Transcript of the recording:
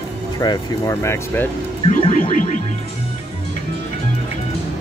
Try a few more max bet.